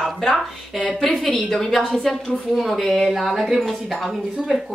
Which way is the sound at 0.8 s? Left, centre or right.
Centre.